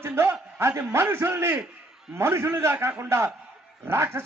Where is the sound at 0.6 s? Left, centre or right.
Right.